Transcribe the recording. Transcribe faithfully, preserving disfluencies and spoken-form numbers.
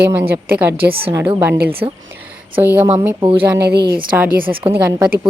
చేయమని చెప్తే కట్ చేస్తున్నాడు బండిల్స్. సో ఇక మమ్మీ పూజ అనేది స్టార్ట్ చేసేసుకుంది, గణపతి పూజ.